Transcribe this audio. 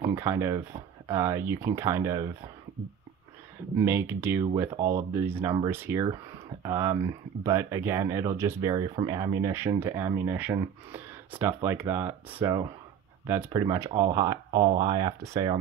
Can kind of make do with all of these numbers here. But again, it'll just vary from ammunition to ammunition, stuff like that. So that's pretty much all I have to say on.